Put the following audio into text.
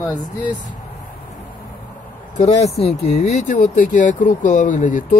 А здесь красненькие, видите, вот такие, как руккола выглядит. То